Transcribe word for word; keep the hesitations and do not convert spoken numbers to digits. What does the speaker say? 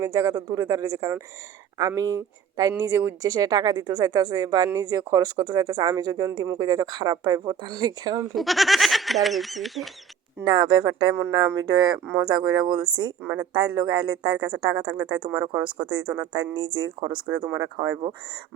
জায়গা তো দূরে দাঁড়িয়েছে, কারণ আমি তাই নিজে উজ্জেসে টাকা দিতে চাইতেছে বা নিজে খরচ করতে চাইতেছে, আমি যদি দিমুখে যাই তো খারাপ পাইবো, তার লেগে আমি দাঁড়িয়েছি। না, ব্যাপারটা এমন না, আমি মজা করে বলছি। মানে তাই লোক আইলে তার কাছে টাকা থাকলে তাই তোমারও খরচ করতে দিত না, তাই নিজে খরচ করে তোমার খাওয়াইবো।